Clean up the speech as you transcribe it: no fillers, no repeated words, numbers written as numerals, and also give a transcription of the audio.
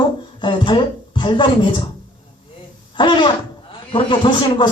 달달이 맺어. 할렐루야. 그렇게 되시는 것.